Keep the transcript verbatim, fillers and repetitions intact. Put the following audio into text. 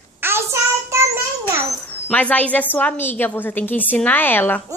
A Isa também não. Mas a Isa é sua amiga, você tem que ensinar ela.